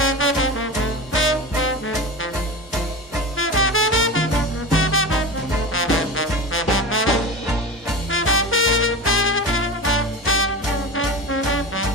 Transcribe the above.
(no speech)